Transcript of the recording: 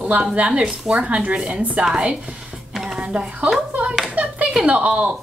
Love them. There's 400 inside. And I hope, I'm thinking they'll all